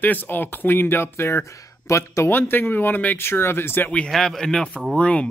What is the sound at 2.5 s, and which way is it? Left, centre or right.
Speech, left.